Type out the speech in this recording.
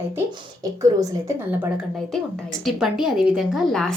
అయితే ఎక్కువ రోజులైతే నల్లబడకుండా అయితే ఉంటాయి. టిప్ అండి. అదేవిధంగా లాస్ట్.